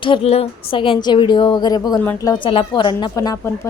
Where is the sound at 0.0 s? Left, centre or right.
Left.